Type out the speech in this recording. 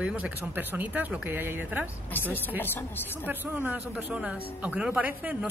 Olvidemos de que son personitas lo que hay ahí detrás. Entonces, Ah, sí, son personas. Son personas, son personas. Aunque no lo parece, no.